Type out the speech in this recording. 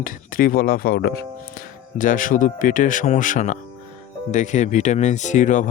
ত্রিফলা powder, যা শুধু পেটের সমস্যা না দেখে ভিটামিন সির অভাব।